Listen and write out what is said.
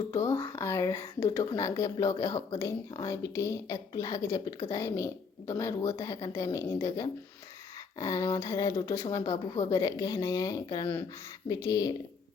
2 ᱟᱨ 2 ᱠᱷᱚᱱᱟᱜ ᱜᱮ ᱵᱞᱚᱜ ᱮᱦᱚᱵ ᱠᱟᱹᱫᱟᱹᱧ᱾ ᱱᱚᱜᱼᱚᱭ ᱵᱤᱴᱤ ᱮᱠᱴᱩ ᱞᱟᱦᱟ ᱜᱮ ᱡᱟᱹᱯᱤᱫ ᱠᱟᱫᱟᱭ, ᱢᱤᱫ ᱫᱚᱢᱮ ᱨᱩᱣᱟᱹ ᱛᱟᱦᱮᱸ ᱠᱟᱱ ᱛᱟᱭᱟ ᱢᱤᱫ ᱧᱤᱫᱟᱹ ᱜᱮ᱾ ᱟᱨ ᱱᱚᱣᱟ ᱫᱷᱟᱨᱮ 2 ᱥᱚᱢᱚᱭ ᱵᱟᱹᱵᱩ ᱦᱚᱸ ᱵᱮᱨᱮᱫ ᱜᱮ ᱦᱮᱱᱟᱭᱟ, ᱠᱟᱨᱚᱱ ᱵᱤᱴᱤ᱾